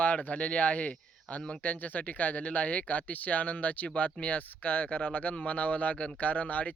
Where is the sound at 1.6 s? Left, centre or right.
Left.